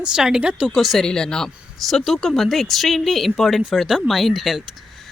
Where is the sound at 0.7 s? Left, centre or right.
Centre.